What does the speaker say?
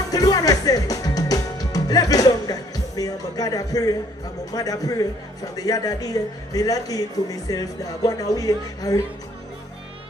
To the one I say, level down that. Me, I'm a God I pray, I'm a mother pray. From the other day, me lucky into myself, that gone away.